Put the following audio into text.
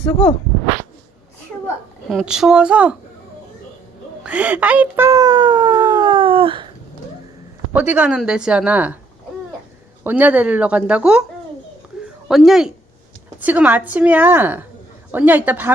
쓰고? 추워. 응, 추워서? 아, 이뻐. 어디 가는데, 지안아? 언냐 데리러 간다고? 응. 언냐 지금 아침이야. 언냐 이따 밤.